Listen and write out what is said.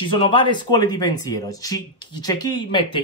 Ci sono varie scuole di pensiero. C'è chi mette